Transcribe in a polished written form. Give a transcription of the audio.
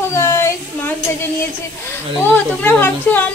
Guys মাছ ভেজে নিয়েছে। ও তোমরা ভাবছো।